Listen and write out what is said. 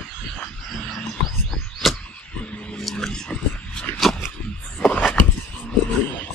And